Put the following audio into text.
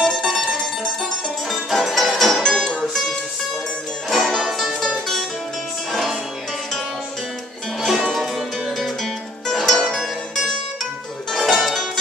Help you can. A little worse, there's a Spider-Man claws. He's like sniffing, sniffing his costume. The doll's up there. Then we put some.